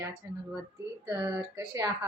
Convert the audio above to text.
या चॅनलवरती. तर कसे आहात?